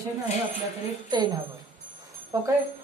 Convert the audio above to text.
आहे आपल्याकडे 10 our. Okay.